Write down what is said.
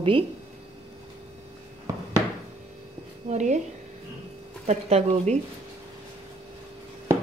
और ये पत्ता गोभी।